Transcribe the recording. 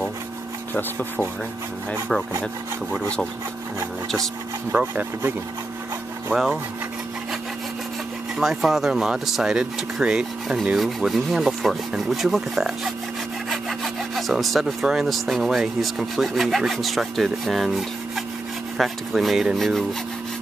Just before, and I had broken it. The wood was old, and it just broke after digging. Well, my father-in-law decided to create a new wooden handle for it, and would you look at that? So instead of throwing this thing away, he's completely reconstructed and practically made a new